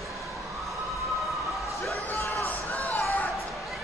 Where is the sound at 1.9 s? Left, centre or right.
Left.